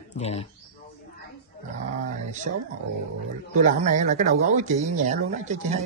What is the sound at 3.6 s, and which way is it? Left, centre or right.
Speech, right.